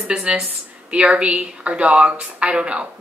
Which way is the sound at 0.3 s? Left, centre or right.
Right.